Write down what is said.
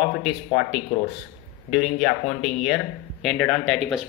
Profit is 40 crores during the accounting year ended on 31st.